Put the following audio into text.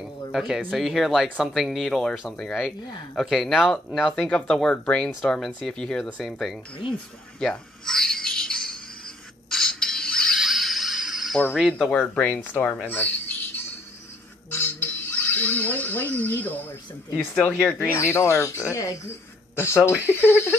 Okay, so you hear like something needle or something, right? Yeah. Okay, now think of the word brainstorm and see if you hear the same thing. Brainstorm? Yeah. Or read the word brainstorm and then... White needle or something. You still hear green needle or... Yeah. That's so weird.